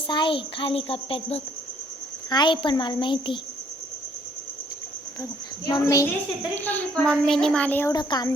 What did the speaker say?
आहे खाली कप्प्यात बघ, आहे पण मला माहिती. बघ, मम्मीने मला एवढं काम.